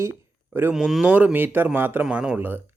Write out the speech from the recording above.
ഒരു 300 മീറ്റർ മാത്രമാണ് ഉള്ളത്.